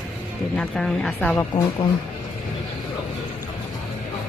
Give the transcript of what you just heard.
Tinatanong ni asawa ko kung